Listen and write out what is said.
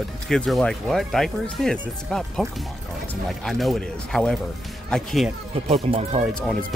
The kids are like, what diaper is this? It's about Pokemon cards. I'm like, I know it is. However, I can't put Pokemon cards on his